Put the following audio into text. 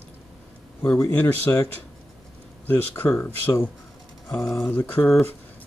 where we intersect this curve. So the curve